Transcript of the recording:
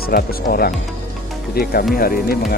100 orang. Jadi kami hari ini